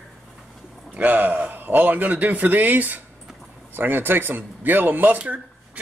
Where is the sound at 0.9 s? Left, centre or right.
Right.